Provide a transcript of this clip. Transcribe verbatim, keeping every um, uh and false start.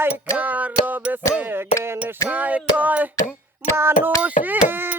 কারব সেগেন সাই কয় মানুষই।